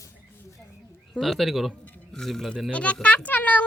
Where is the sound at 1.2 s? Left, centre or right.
Centre.